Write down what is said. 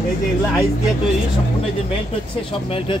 এই যে এগুলো আইস দিয়ে তৈরি, সম্পূর্ণ এই যে মেল্ট হচ্ছে, সব মেল্ট।